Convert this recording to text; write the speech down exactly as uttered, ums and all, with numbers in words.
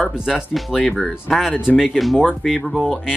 Zesty flavors added to make it more favorable.